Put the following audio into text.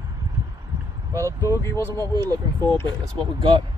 Well, a bogey wasn't what we were looking for, but that's what we got.